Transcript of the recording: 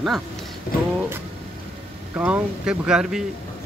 ना, तो काम के बगैर भी।